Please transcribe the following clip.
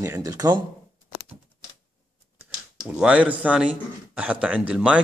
عند ال COM، وال wire الثاني احطه عند المايك.